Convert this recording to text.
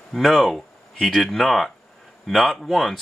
No, he did not. Not once.